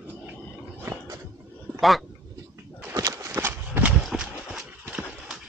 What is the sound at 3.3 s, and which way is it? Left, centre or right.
Horse, right.